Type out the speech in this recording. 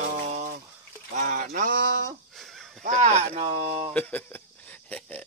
Pak No. Pak No.